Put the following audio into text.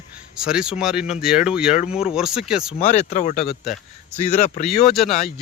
ಸರಿಸುಮಾರು ಇನ್ನೊಂದು 2-3 ವರ್ಷಕ್ಕೆ ಸುಮಾರು ಎತ್ತರ ಹೊರಟೋಗುತ್ತೆ. ಸೊ ಇದರ ಪ್ರಯೋಜನ.